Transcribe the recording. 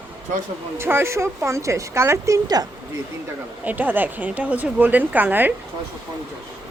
650। 650। Colour তিনটা? জি, তিনটা colour. এটা দেখেন, এটা হচ্ছে গোল্ডেন কালার। 650।